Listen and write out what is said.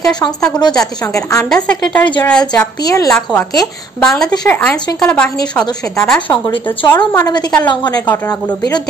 সংস্থাগুলো জাতিসংঘের under secretary general Jean Pierre লাখোয়াকে বাংলাদেশের আইন শৃঙ্খলা বাহিনীর সদস্যের দ্বারা সংঘটিত চরম মানবাধিকার লঙ্ঘনের ঘটনাগুলোর বিরুদ্ধে।